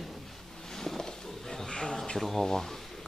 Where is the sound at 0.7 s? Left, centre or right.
Centre.